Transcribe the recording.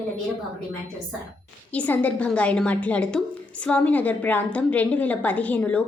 Veerababu demand చేశారు. ఈ సందర్భంగా ఆయన మాట్లాడుతూ స్వామినగర్ ప్రాంతం 2015లో